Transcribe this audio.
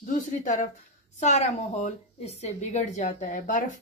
दूसरी तरफ सारा माहौल इससे बिगड़ जाता है। बर्फ।